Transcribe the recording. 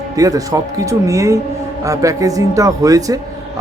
ঠিক আছে, সব কিছু নিয়েই প্যাকেজিংটা হয়েছে।